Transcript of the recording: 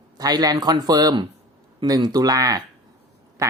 Thailand Confirm 1 ตุลา